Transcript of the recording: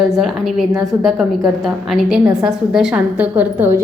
जळजळ आणि वेदनासुद्धा कमी करतं आणि ते नसासुद्धा शांत करतं.